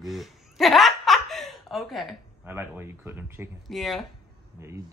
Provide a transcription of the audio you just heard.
Good. Okay. I like the way you cook them chicken. Yeah. Yeah, you.